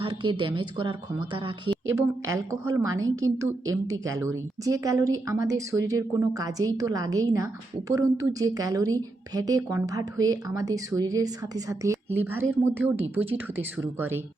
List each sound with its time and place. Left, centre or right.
0.0 s a woman's voice: right
3.2 s a woman's voice: right
4.0 s a woman's voice: centre